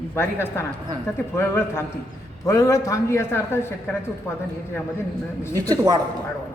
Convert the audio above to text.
बारीक असताना तर ते फळगळ थांबती. फळगळ थांबली याचा अर्थ शेतकऱ्याचं उत्पादन हे त्यामध्ये निश्चित वाढ होते. वाढ होणार.